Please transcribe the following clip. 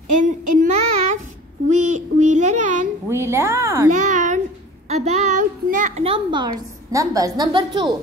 In math we learn We learn. Learn about numbers. Numbers. Number two.